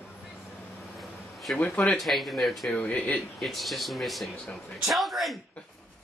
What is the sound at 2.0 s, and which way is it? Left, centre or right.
Speech, centre.